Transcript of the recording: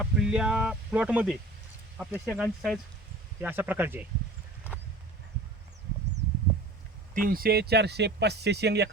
आपल्या प्लॉटमध्ये आपल्या शेंगांची साईज ही अशा प्रकारची आहे. 300, 400, 500 शेंग.